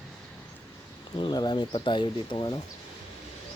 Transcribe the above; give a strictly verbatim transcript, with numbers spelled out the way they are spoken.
Marami pa tayo dito ano.